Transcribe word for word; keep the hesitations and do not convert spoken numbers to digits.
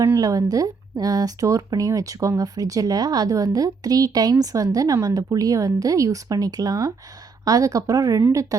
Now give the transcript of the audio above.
வந்து ஸ்டோர் பண்ணி வச்சுக்கோங்க ஃப்ரிட்ஜில். அது வந்து த்ரீ டைம்ஸ் வந்து நம்ம அந்த புளியை வந்து யூஸ் பண்ணிக்கலாம். அதுக்கப்புறம் ரெண்டு.